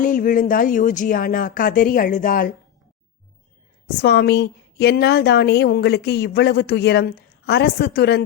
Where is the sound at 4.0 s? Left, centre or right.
Left.